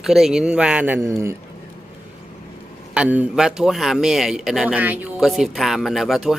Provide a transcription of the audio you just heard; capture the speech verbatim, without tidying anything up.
คือได้ยินว่านั่น อันว่าโทรหาแม่อันนั้นนั่นก็สิถามมันนะว่าโทร